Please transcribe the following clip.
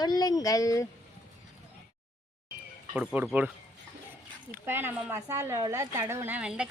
சொல்லுங்கள். போடு போடு போடு. இப்போ நம்ம மசாலாவில் தடவுன வெண்டைக்காய்.